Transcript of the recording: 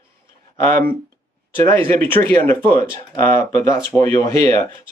Today is going to be tricky underfoot, but that's why you're here.